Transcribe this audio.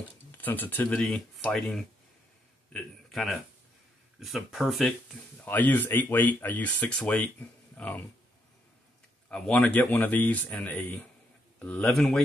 Sensitivity, fighting, it kind of, it's a perfect. I use 8 weight, I use 6 weight. I want to get one of these in a 11 weight.